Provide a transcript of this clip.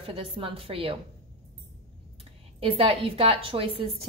For this month for you is that you've got choices to